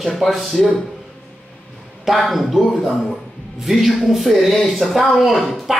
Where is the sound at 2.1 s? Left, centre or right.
Centre.